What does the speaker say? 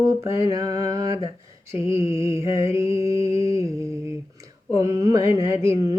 ರೂಪನಾದ Srihari ಒಮ್ಮನದಿಂದ.